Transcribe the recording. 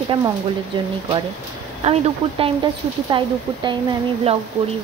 সেটা মঙ্গলের জন্যই করে। আমি দুপুর টাইমটা ছুটি পাই, দুপুর টাইমে আমি ব্লগ করি।